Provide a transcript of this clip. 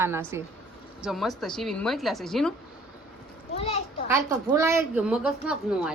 આના છે જો મસ્ત સીવીને મોકલ્યા છે જીનું. કાલ તો ભૂલાઈ જ ગયું, મગજમાં જ ન.